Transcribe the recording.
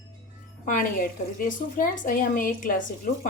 પાણી એડ કરી દઈશું. ફ્રેન્ડ્સ, અહીંયા મેં એક ગ્લાસ જેટલું.